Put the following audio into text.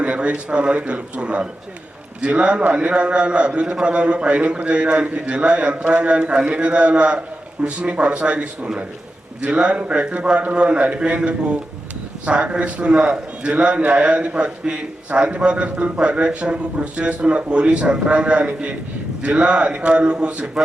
నిర్వహిస్తామని తెలుపుతున్నాను. జిల్లాను అన్ని రంగాల్లో అభివృద్ధి పదంలో పయనింపజేయడానికి జిల్లా యంత్రాంగానికి అన్ని విధాల కృషిని కొనసాగిస్తున్నది. జిల్లాను ప్రగతి బాటలో నడిపేందుకు సహకరిస్తున్న జిల్లా న్యాయాధిపతికి, శాంతి భద్రతల పరిరక్షణకు కృషి చేస్తున్న పోలీస్ యంత్రాంగానికి, జిల్లా అధికారులకు, సిబ్బంది.